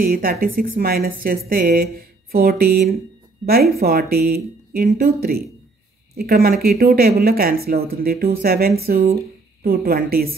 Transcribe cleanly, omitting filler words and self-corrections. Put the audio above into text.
36 minus చేస్తే 14 by 40 into 3. ఇక్కడ మనకి 2 టేబుల్లో క్యాన్సిల్ అవుతుంది. 2 sevens 2 20s.